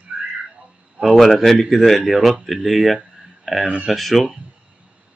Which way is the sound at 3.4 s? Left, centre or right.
Centre.